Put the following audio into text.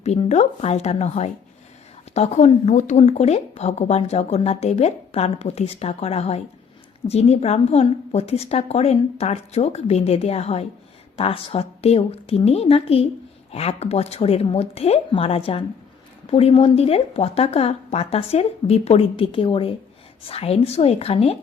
পিণ্ড পাল্টানো হয়। তখন নতুন করে ভগবান জগন্নাথ দেবের প্রাণ প্রতিষ্ঠা করা হয়। যিনি ব্রাহ্মণ প্রতিষ্ঠা করেন তার চোখ বেঁধে দেয়া হয়। তা সত্ত্বেও তিনি নাকি 1 বছরের মধ্যে মারা যান। পুরী মন্দিরের পতাকা বাতাসের বিপরীত দিকে ওড়ে। সায়েন্সও এখানে।